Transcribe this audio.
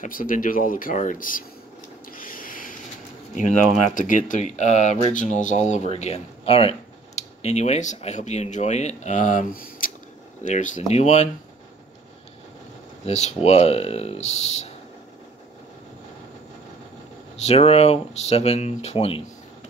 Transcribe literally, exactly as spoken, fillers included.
Have something to do with all the cards. Even though I'm gonna have to get the uh, originals all over again. All right. Anyways, I hope you enjoy it. Um, there's the new one. This was zero seven twenty.